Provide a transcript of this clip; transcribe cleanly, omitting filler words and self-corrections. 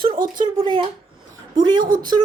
Otur, otur buraya. Buraya otur.